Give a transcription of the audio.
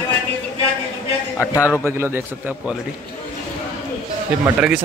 18 रुपये किलो देख सकते हैं आप क्वालिटी। ये मटर की।